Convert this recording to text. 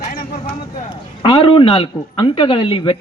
6-4 ಅಂಕಗಳಲ್ಲಿ.